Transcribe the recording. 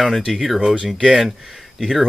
Down into heater hose, and again, the heater